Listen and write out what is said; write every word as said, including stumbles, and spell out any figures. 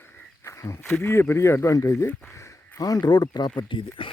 பெரிய பெரிய advantage. On road property இது.